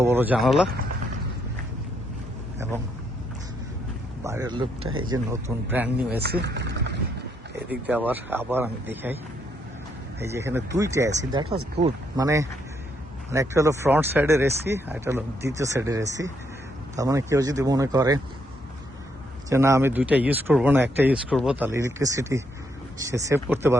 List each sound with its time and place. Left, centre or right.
0.0 s speech: centre
4.2 s speech: centre
6.1 s speech: right
7.7 s speech: centre
10.2 s speech: centre
19.5 s speech: centre